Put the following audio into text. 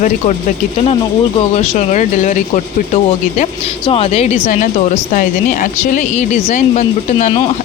ಕೊಡಬೇಕಿತ್ತು. ನಾನು ಊರಿಗೆ ಹೋಗೋಷ್ಟರೊಳಗಡೆ ಡೆಲಿವರಿ ಕೊಟ್ಬಿಟ್ಟು ಹೋಗಿದ್ದೆ. ಸೊ ಅದೇ ಡಿಸೈನ್ನ ತೋರಿಸ್ತಾ ಇದ್ದೀನಿ. ಆ್ಯಕ್ಚುಲಿ ಈ ಡಿಸೈನ್ ಬಂದ್ಬಿಟ್ಟು ನಾನು.